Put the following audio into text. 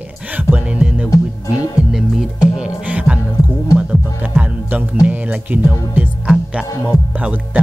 Burning in the wood weed in the mid-air. I'm the cool motherfucker, I'm Dunkman. Like you know this, I got more power.